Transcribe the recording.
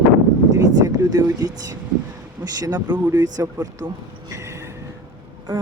Дивіться, як люди одіті. Мужчина прогулюється в порту.